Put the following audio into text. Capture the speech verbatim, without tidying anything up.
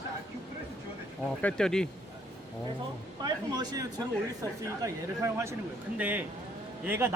어, 배터리. 그래서 파이프 machine을 들어 올릴 수 없으니까 얘를 사용하시는 거예요. 근데 얘가.